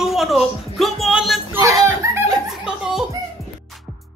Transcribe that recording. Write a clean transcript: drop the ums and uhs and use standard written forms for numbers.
2-1 up. Come on, let's go. Let's go.